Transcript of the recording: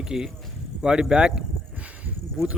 వాడి బ్యాక్ బూతులు.